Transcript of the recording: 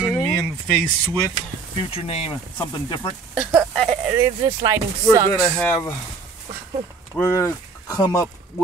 Me and FaZe Swift, future name something different. This lighting sucks. We're gonna come up.